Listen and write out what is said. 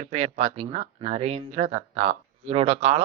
பெயர் பார்த்தீங்கன்னா நரேந்திர தத்தா. இவரோட காலம்.